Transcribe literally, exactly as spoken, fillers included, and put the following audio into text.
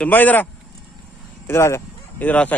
Simba इधर आ, इधर आ जा, इधर आ।